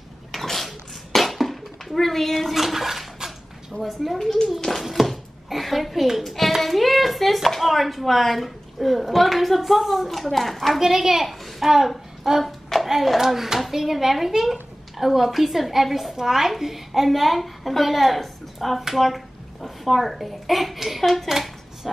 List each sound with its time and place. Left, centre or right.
0.3 s a sound: centre
2.5 s bathtub: centre
3.8 s a child's voice: centre
4.8 s hands: centre
10.8 s a child's voice: centre